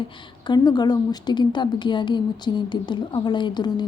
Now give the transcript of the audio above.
ಕಣ್ಣುಗಳು ಮುಷ್ಟಿಗಿಂತ ಬಿಗಿಯಾಗಿ ಮುಚ್ಚಿ ನಿಂತಿದ್ದಳು. ಅವಳ ಎದುರು.